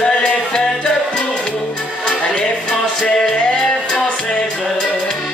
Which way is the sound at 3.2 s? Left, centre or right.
Left.